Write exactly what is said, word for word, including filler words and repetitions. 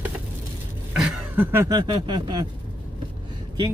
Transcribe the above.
¿Quién?